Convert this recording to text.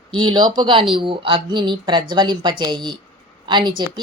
ఈ లోపుగా నీవు అగ్నిని ప్రజ్వలింపచేయి అని చెప్పి.